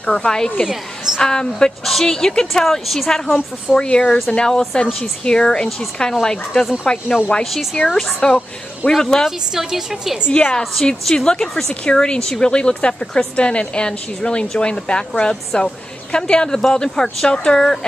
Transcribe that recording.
Or hike. And, yes. But she, you can tell she's had a home for 4 years, and now all of a sudden she's here, and she's kind of like doesn't quite know why she's here. So we would love. She still gives her kisses. Yeah, she's looking for security, and she really looks after Kristen, and she's really enjoying the back rub. So come down to the Baldwin Park Shelter.